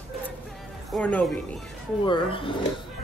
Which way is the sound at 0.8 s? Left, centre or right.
Centre.